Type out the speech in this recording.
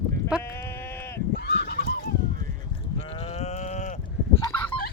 Bak.